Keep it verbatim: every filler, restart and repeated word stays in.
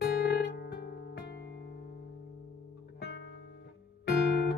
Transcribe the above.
(no speech)